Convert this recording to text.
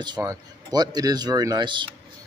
It's fine. But it is very nice.